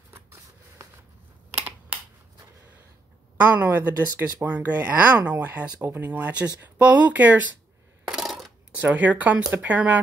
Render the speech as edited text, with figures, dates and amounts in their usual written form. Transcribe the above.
I don't know why the disc is born gray. I don't know what has opening latches, but who cares? So here comes the Paramount.